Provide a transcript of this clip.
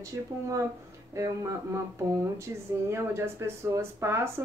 Tipo uma pontezinha onde as pessoas passam.